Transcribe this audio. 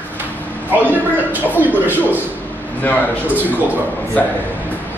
Oh, you didn't bring that? I thought you brought the shorts. No, the shorts too cold on Saturday.